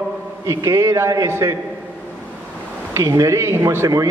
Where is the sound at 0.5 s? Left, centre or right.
Right.